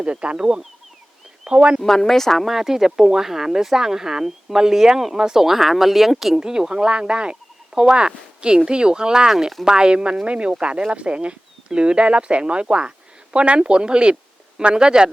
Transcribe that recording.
เกิดการร่วง เพราะว่ามันไม่สามารถที่จะปรุงอาหารหรือสร้างอาหารมาเลี้ยงมาส่งอาหารมาเลี้ยงกิ่งที่อยู่ข้างล่างได้ เพราะว่ากิ่งที่อยู่ข้างล่างเนี่ยใบมันไม่มีโอกาสได้รับแสงไงหรือได้รับแสงน้อยกว่า เพราะนั้นผลผลิตมันก็จะ